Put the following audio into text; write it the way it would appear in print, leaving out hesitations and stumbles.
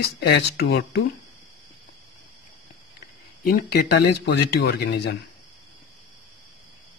H2O2 in catalase positive organism.